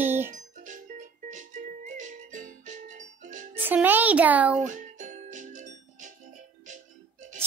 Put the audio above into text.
Tomato.